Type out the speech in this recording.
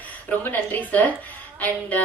ரொம்ப நன்றி sir. And.